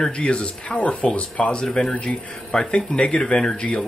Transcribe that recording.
Energy is as powerful as positive energy, but I think negative energy